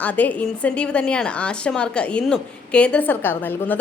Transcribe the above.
അതേ ഇൻസെന്റീവ് തന്നെയാണ് ആശമാർക്ക് ഇന്നും കേന്ദ്ര സർക്കാർ നൽകുന്നത്.